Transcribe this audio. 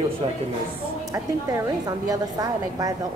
I think there is on the other side, like by the